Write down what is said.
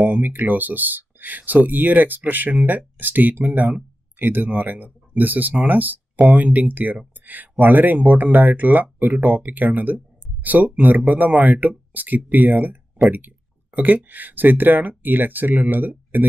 Ohmic losses. So ഈ ഒരു എക്സ്പ്രഷന്റെ statement ആണ് ഇതെന്ന് പറയുന്നത്. This is known as Poynting theorem. വളരെ ഇമ്പോർട്ടന്റ് ആയിട്ടുള്ള ഒരു ടോപ്പിക്കാണിത്. സോ നിർബന്ധമായിട്ടും സ്കിപ്പ് ചെയ്യാതെ പഠിക്കും. ഓക്കെ, സോ ഇത്രയാണ് ഈ ലെക്ചറിലുള്ളത്.